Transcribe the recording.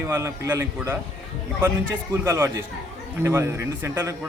వాళ్ళ పిల్లల్ని కూడా ఇప్పటి నుంచే స్కూల్కి అలవాటు చేసినాం. అంటే రెండు సెంటర్లకు కూడా.